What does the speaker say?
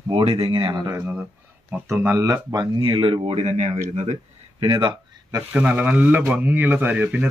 Body ഇതെങ്ങനെയാണ് കേട്ടോ വരുന്നത്. മൊത്തം നല്ല ഭംഗിയുള്ള ഒരു ബോഡി തന്നെയാണ് വരുന്നത്. പിന്നെ ഇതൊക്കെ നല്ല നല്ല ഭംഗിയുള്ള സാരിയാണ്. പിന്നെ.